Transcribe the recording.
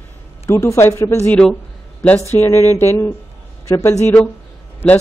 225,000 plus 310,000 plus.